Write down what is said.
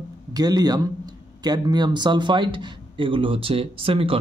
Gallium, cadmium sulphide, এগুলো হচ্ছে।